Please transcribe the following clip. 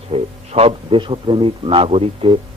সব দেশপ্রেমিক নাগরিককে।